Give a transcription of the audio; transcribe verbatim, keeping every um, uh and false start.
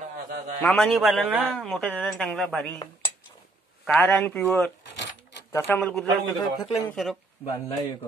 मामानी पाहिला ना मोठ्या दादा चांगला भारी कार आणि प्युअर जसा मला गुजरात तसं फेकलं मी सरप. बांधला एक.